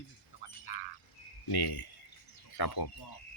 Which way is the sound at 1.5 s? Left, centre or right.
Left.